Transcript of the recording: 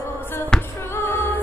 Of truth.